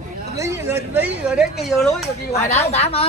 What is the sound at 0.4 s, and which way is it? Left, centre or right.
Speech, centre.